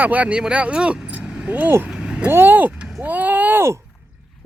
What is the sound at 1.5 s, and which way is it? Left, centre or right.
Speech, right.